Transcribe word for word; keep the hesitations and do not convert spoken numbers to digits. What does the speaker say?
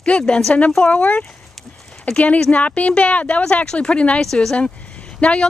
Good, then send him forward. Again, he's not being bad. That was actually pretty nice, Susan. Now you'll